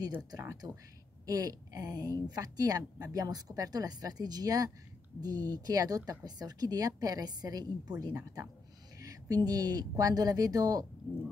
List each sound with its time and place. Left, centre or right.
0.3 s a woman's voice: right
8.1 s speech: right
9.0 s a woman's voice: right